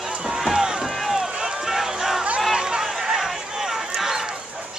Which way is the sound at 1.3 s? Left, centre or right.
Centre.